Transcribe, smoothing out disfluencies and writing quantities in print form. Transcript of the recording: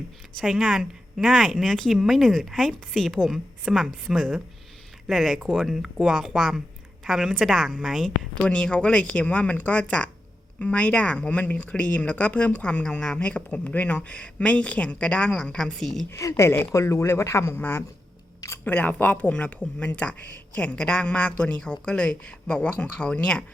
ใช้งานง่ายเนื้อครีมไม่หนืดให้สีผมสม่ำเสมอ หลาย ๆ คนกลัวความทำแล้วมันจะด่างไหม ตัวนี้เขาก็เลยเคลมว่ามันก็จะไม่ด่างเพราะมันเป็นครีม แล้วก็เพิ่มความเงางามให้กับผมด้วยเนาะไม่แข็งกระด้างหลังทำสี หลาย ๆ คนรู้เลยว่าทำออกมา เวลาฟอกผมแล้วผมมันจะแข็งกระด้างมากตัวนี้เขาก็เลยบอกว่าของเขาเนี่ย